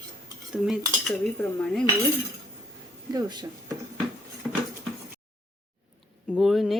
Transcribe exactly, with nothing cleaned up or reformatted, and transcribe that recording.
तुम्ही चवीप्रमाणे गूळ घेऊ शकता. गूळ.